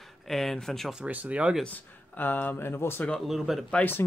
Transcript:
and finish off the rest of the ogres. And I've also got a little bit of basing